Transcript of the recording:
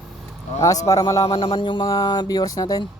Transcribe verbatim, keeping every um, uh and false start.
Tapos para malaman naman yung mga viewers natin.